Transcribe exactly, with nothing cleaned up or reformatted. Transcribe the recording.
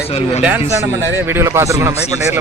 டான்ஸ்லாம் நம்ம நிறைய வீடியோவில் பார்த்துருக்கோம். நம்ம இப்போ நேரில்.